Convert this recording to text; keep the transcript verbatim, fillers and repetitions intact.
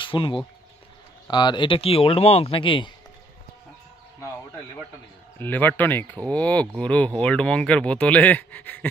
শুনবো। আর এটা কি ওল্ড মঙ্ক নাকি? না, ওটা liver tonic. Liver tonic. ও গুরু, ওল্ড মঙ্কের বোতলে।